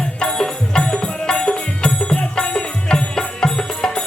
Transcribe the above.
பறவைக்கு எத்தனை பேர்?